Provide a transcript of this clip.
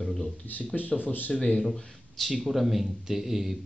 Prodotti. Se questo fosse vero, sicuramente